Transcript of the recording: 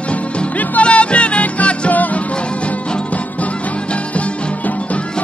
Mi padre viene cachondo.